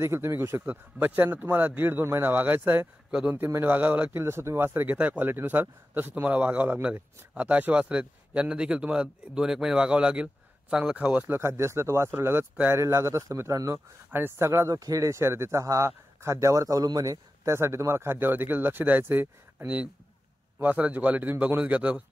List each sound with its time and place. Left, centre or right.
0.0 s a man's voice: right
3.1 s speech: centre
3.3 s speech: right
3.7 s a man's voice: centre
4.2 s a man's voice: right; by 11.2 s centre
11.2 s speech: right
14.1 s speech: right
17.6 s a man's voice: right; by 22.0 s centre